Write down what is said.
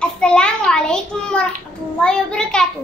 Assalamu alaikum wa rahmatullahi wa barakatuh.